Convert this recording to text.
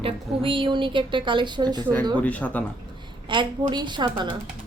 এটা খুবই ইউনিক একটা কালেকশন, সুন্দর। 1 ভরি 7 আনা। 1 ভরি 7 আনা।